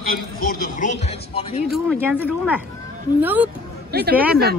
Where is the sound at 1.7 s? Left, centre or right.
Centre.